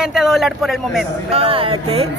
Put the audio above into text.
Dólar por el momento. Ah, ok.